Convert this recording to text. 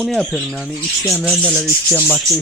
Bunu yapıyorum yani, isteyen rendeler, isteyen başka.